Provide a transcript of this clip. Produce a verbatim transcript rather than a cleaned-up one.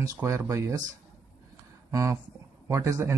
Square by S. Uh, what is the